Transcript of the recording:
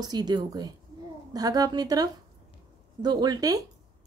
सीधे हो गए। धागा अपनी तरफ, दो उल्टे।